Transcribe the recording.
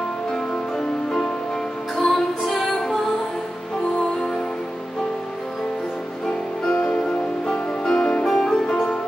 Come to my world.